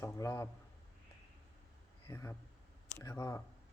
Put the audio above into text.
2 รอบ นะครับ แล้วก็